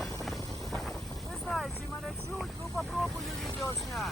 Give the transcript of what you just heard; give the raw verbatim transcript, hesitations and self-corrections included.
Не знаю, чи мене чуть, ну, попробую відео зняти.